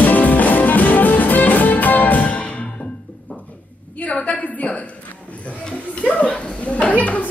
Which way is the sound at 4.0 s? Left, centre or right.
Left.